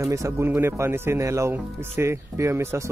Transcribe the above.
हमेशा गुनगुने पानी से नहलाओ, इससे वे हमेशा।